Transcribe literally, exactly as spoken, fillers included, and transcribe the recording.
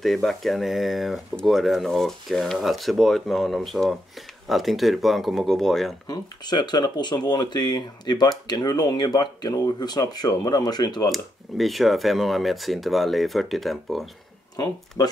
I backen i, på gården och allt ser bra ut med honom, så allting tyder på att han kommer att gå bra igen. Mm. Du säger att träna på som vanligt i, i backen. Hur lång är backen och hur snabbt kör man där man kör intervaller? Vi kör femhundra meters intervall i fyrtio tempo. Ja,